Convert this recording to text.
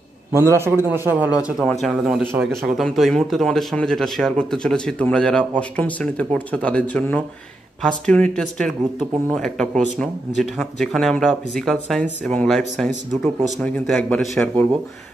বন্ধুরা, আশা করি তোমরা সবাই ভালো আছো। তো আমার চ্যানেলে তোমাদের সবাইকে স্বাগতম। তো এই মুহূর্তে তোমাদের সামনে যেটা শেয়ার করতে চলেছি, তোমরা যারা অষ্টম শ্রেণীতে পড়ছো তাদের জন্য ফার্স্ট ইউনিট টেস্টের গুরুত্বপূর্ণ একটা প্রশ্ন, যেখানে আমরা ফিজিক্যাল সায়েন্স এবং লাইফ সায়েন্স দুটো প্রশ্নই কিন্তু একবারে শেয়ার করব।